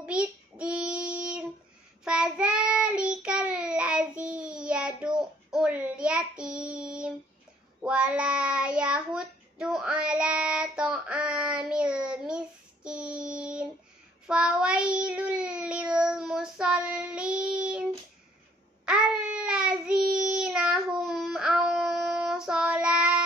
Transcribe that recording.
Biddin. Fadzalikal ladzi yad'ul yatim wa la yahuddu ala ta'amil miskin. Fawailul lil musallin allazina hum an.